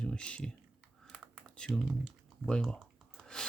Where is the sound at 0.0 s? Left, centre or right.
Centre.